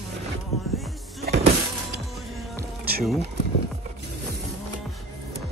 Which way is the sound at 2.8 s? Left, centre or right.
Right.